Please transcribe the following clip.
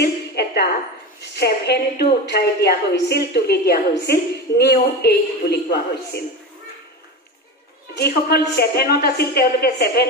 এটা ছেভেনটো উঠাই দিয়া হৈছিল, তুলি দিয়া হৈছিল, নিউ এইট বুলি কোৱা হৈছিল। যিসকল ছেভেনত আছিল, তেওঁলোকে ছেভেন।